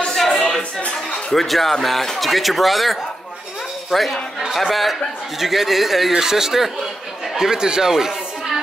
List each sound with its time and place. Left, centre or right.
0.1 s a sound: centre
0.6 s music: left
1.3 s speech: centre